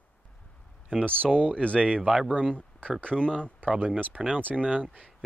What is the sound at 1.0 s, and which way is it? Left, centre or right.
Speech, right.